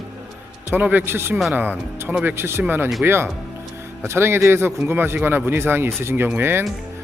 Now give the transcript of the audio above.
1,570만원, 1,570만원이고요. 차량에 대해서 궁금하시거나 문의사항이 있으신 경우엔